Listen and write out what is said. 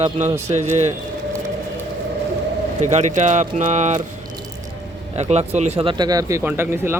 আপনার হচ্ছে যে এই গাড়িটা আপনার 1,40,000 টাকা আর কি কন্ট্যাক্ট নিয়েছিলাম।